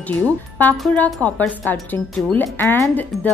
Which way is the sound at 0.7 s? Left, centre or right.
Centre.